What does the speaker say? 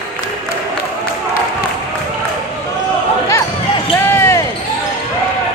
Good.